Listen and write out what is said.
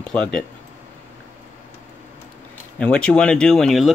Unplugged it. And what you want to do when you're